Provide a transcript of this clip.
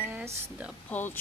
Yes, the poultry.